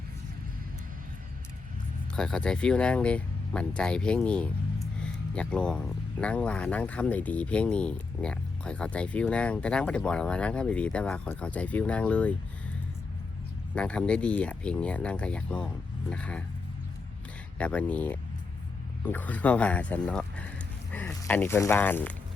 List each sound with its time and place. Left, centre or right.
2.1 s speech: centre
13.7 s speech: centre
17.6 s speech: centre